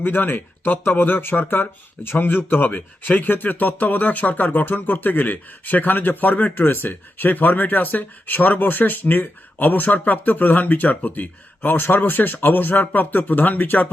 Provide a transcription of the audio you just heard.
সংবিধানে তত্ত্বাবধায়ক সরকার সংযুক্ত হবে। সেই ক্ষেত্রে তত্ত্বাবধায়ক সরকার গঠন করতে গেলে সেখানে যে ফরম্যাট রয়েছে, সেই ফরম্যাটে আছে সর্বশেষ অবসরপ্রাপ্ত প্রধান বিচারপতি, সর্বশেষ অবসরপ্রাপ্ত প্রধান বিচারপতি।